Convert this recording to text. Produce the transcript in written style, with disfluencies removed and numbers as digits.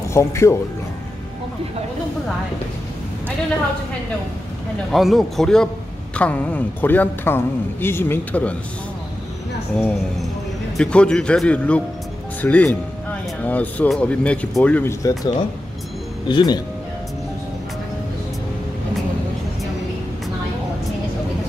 很漂亮。我弄不来。I don't know how to handle. Ah, no, Korea tongue, Korean tongue, easy maintenance. Oh, because you very look slim. Oh yeah. So a bit make volume is better, isn't it? Yeah. 9 or 10 years old because.